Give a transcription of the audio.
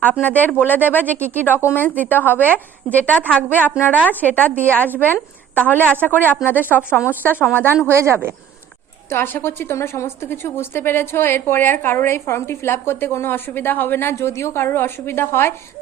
আপনাদের বলে দেবে যে কী কী ডকুমেন্টস দিতে হবে, যেটা থাকবে আপনারা সেটা দিয়ে আসবেন। তাহলে আশা করি আপনাদের সব সমস্যার সমাধান হয়ে যাবে। তো আশা করছি তোমরা সমস্ত কিছু বুঝতে পেরেছো। এরপরে আর কারোর এই ফর্মটি ফিল আপ করতে কোনো অসুবিধা হবে না। যদিও কারোর অসুবিধা হয়,